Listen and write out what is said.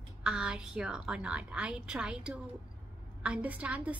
are here or not. I try to understand the